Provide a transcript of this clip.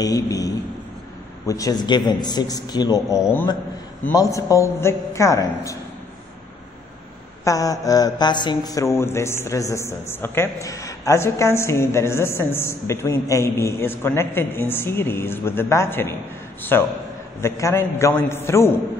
AB, which is given 6 kiloohm, multiple the current passing through this resistance. Okay, as you can see, the resistance between AB is connected in series with the battery, so the current going through